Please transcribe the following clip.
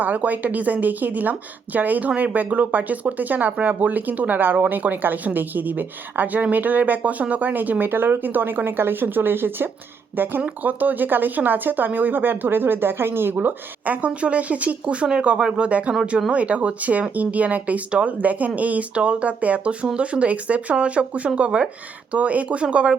আরও কয়েকটা ডিজাইন দেখিয়ে দিলাম। যারা এই ধরনের ব্যাগগুলো পারচেস করতে চান আপনারা বললে কিন্তু ওনারা আরও অনেক অনেক কালেকশন দেখিয়ে দিবে। আর যারা মেটালের ব্যাগ পছন্দ করেন, এই যে মেটালেরও কিন্তু অনেক অনেক কালেকশন চলে এসেছে। দেখেন কত যে কালেকশন আছে, তো আমি ওইভাবে আর ধরে ধরে দেখাইনি এগুলো। এখন চলে এসেছি কুশনের কভারগুলো দেখানোর জন্য। এটা হচ্ছে ইন্ডিয়ান একটা স্টল। দেখেন এই স্টলটাতে এত সুন্দর সুন্দর এক্সেপশনাল সব কুশন কভার। তো এই কুশন কভার।